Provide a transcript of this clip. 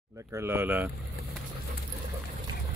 Lekker Lola.